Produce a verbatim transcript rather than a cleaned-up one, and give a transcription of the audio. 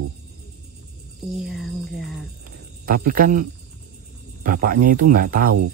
Iya, enggak. Tapi kan bapaknya itu nggak tahu.